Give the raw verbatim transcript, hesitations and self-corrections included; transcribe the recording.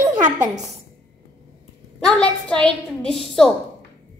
Nothing happens. Now let's try it with dish soap.